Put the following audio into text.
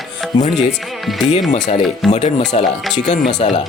म्हणजेच DM मसाले, mutton मसाला, chicken मसाला.